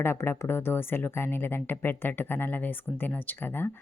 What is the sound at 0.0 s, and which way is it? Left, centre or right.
Speech, left.